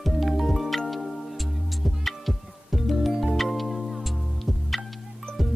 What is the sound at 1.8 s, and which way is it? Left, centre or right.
Music, centre.